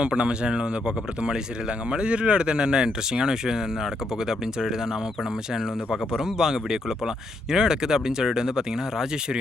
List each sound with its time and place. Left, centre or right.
0.0 s speech: right
5.9 s speech: centre